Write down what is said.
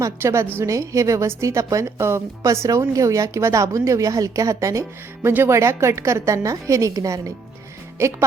मागच्या बाजूने हे व्यवस्थित आपण पसरवून घेऊया किंवा दाबून देऊया हलक्या हाताने, म्हणजे वड्या कट करताना हे निघणार नाही. एक.